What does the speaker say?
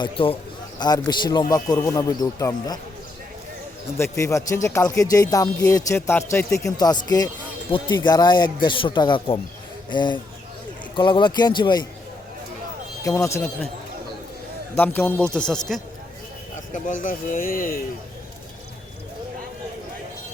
হয়তো আর বেশি লম্বা করব না ভিডিওটা। আমরা দেখতেই পাচ্ছেন যে কালকে যেই দাম গিয়েছে তার চাইতে কিন্তু আজকে প্রতি গাড়ায় 100-150 টাকা কম। কলাগুলা কি আনছি ভাই? কেমন আছেন আপনি? দাম কেমন বলতেছে আজকে? আজকে বলতেছে এই।